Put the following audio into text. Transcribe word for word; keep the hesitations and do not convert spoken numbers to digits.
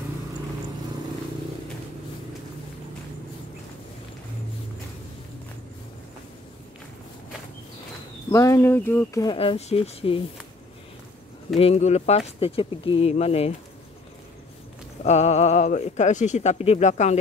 Menuju K L C C. Minggu lepas teacher pergi mana ya? Uh, K L C C tapi di belakang dia.